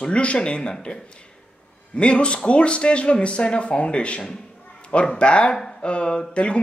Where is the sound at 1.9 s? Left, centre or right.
Left.